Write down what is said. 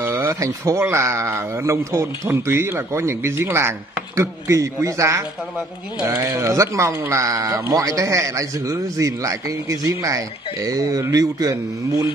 Ở thành phố là ở nông thôn thuần túy là có những cái giếng làng cực kỳ quý giá. Đấy, rất mong là mọi thế hệ lại giữ gìn lại cái giếng này để lưu truyền muôn.